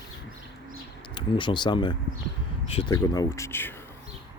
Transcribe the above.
Muszą same się tego nauczyć.